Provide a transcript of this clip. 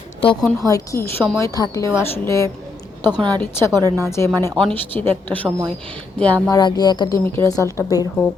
তখন হয় কি, সময় থাকলেও আসলে তখন আর ইচ্ছা করে না যে মানে অনিশ্চিত একটা সময় যে আমার আগে একাডেমিক রেজাল্টটা বের হোক।